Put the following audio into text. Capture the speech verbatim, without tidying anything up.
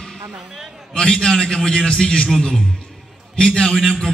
Na hidd el nekem, hogy én ezt így is gondolom. Hidd el, hogy nem kap.